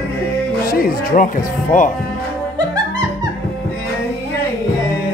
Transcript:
She's drunk as fuck.